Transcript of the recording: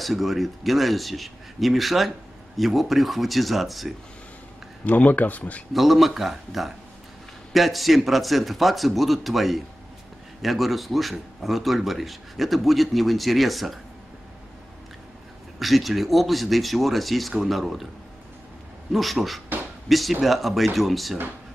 Говорит: Геннадий Васильевич, не мешай его прихватизации. На ЛМК в смысле? На ЛМК, да. 5-7% акций будут твои. Я говорю: слушай, Анатолий Борисович, это будет не в интересах жителей области, да и всего российского народа. Ну что ж, без тебя обойдемся.